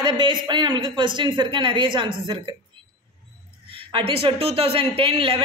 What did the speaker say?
அதை பேஸ் பண்ணி நம்மளுக்கு கொஸ்டின்ஸ் இருக்க நிறைய சான்சஸ் இருக்குது. அட்லீஸ்ட் ஒரு 2010 11.